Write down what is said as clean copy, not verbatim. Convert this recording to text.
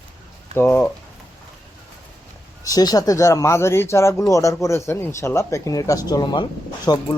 তো সে সাথে যারা মাঝারি চারাগুলো অর্ডার করেছেন, ইনশাল্লাহ প্যাকিংয়ের কাজ চলমান, সবগুলো।